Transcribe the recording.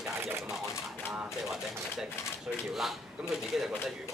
解有咁嘅安排啦？即係或者係咪真係需要啦？咁佢自己就覺得如果